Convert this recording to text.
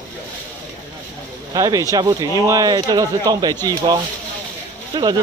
台北下不停，因为这个是东北季风，这个是。